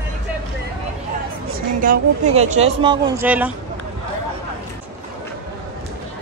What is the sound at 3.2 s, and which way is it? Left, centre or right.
Speech, centre.